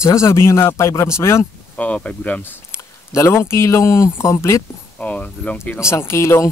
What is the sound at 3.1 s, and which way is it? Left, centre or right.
Speech, left.